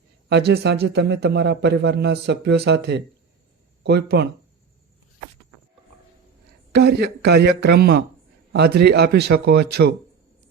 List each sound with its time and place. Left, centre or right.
0.3 s a man's voice: right
6.7 s a man's voice: right